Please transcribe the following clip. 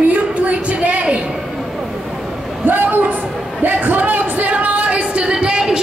Mutely today. Those that close their eyes to the danger.